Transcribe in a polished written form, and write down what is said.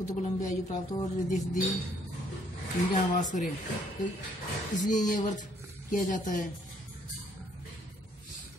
को लंबी आयु प्राप्त हो और रिद्धि सिद्धि उनके यहाँ वास करे, तो इसलिए ये व्रत किया जाता है।